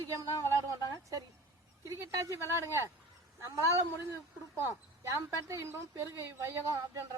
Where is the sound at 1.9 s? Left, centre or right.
Right.